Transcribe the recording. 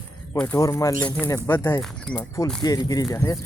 કોઈ ઢોર માલ લઈને એને બધાય ફૂલ તૈયારી કરી રહ્યા છે.